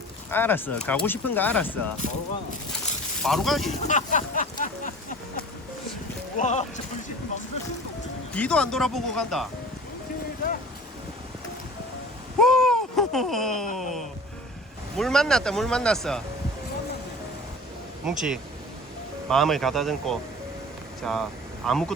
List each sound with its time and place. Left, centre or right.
0.3 s speech: centre
3.2 s speech: centre
3.7 s speech: left
6.3 s speech: left
8.3 s speech: centre
12.4 s a sound: centre
13.7 s speech: centre
18.0 s speech: centre